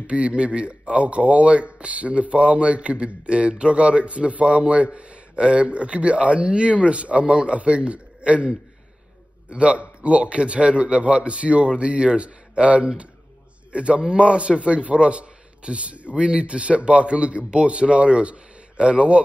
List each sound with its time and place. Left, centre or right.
0.0 s a man's voice: right